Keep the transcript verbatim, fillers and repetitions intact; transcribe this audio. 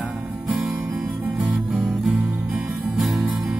(no speech)